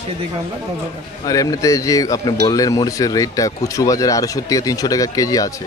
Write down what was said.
সেদিকে আমরা নজর রাখব। আর এমনিতে যে আপনি বললেন মরিচের রেটটা খুচরো বাজারে 250 থেকে 300 টাকা কেজি আছে।